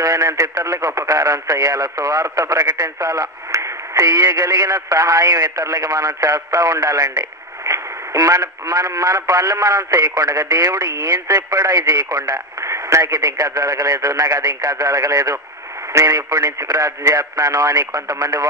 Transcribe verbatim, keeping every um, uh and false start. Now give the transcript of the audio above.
సాధ్యమైనంత ఇతరులకు ఉపకారం చేయాలా, సువార్త ప్రకటించాలా, చెయ్యగలిగిన సహాయం ఇతరులకి మనం చేస్తా ఉండాలండి. మన మన మన పనులు మనం చేయకుండా, దేవుడు ఏం చెప్పాడో అవి చేయకుండా, నాకు ఇది ఇంకా జరగలేదు, నాకు అది ఇంకా జరగలేదు, నేను ఇప్పటి నుంచి ప్రార్థన చేస్తున్నాను అని కొంతమంది.